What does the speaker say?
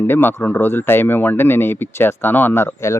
మాకు 2 రోజులు టైం ఇవ్వండి, నేను వేయించేస్తాను అన్నారు.